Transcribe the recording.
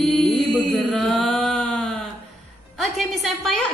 Bergerak. Oke, Miss Eva, yuk.